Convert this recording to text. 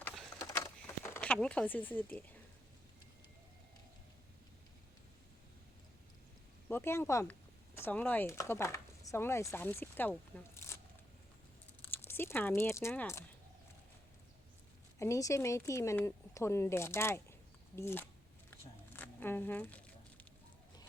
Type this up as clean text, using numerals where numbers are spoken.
ขันเขาซื่อๆติ บ่แพงพร้อม200กว่าบาท239เนาะ15 เมตรนะคะ อันนี้ใช่ไหมที่มันทนแดดได้ ดี ใช่ อ่าฮะ